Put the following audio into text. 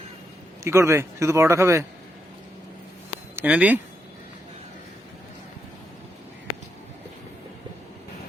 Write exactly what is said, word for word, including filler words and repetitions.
কি করবে? শুধু পরোটা খাবে? এনে দি।